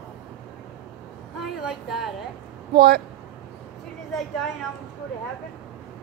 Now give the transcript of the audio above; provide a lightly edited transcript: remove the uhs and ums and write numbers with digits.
How you like that, eh? What? As soon as I die and almost go to heaven.